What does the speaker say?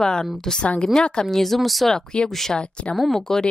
Abantu dusanga imyaka myiza umusore akwiye gushakiramo umugore.